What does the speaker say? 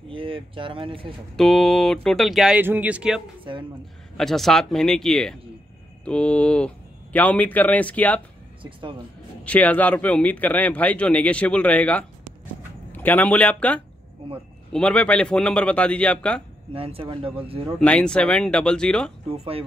ये 4 महीने से सर। तो टोटल क्या एज होंगी इसकी अब? 7 मंथ। अच्छा, 7 महीने की है। तो क्या उम्मीद कर रहे हैं इसकी आप? 6000। 6000 रुपये उम्मीद कर रहे हैं भाई, जो नेगोशिएबल रहेगा। क्या नाम बोले आपका? उमर। उमर भाई, पहले फ़ोन नंबर बता दीजिए आपका। 9700 9700 25।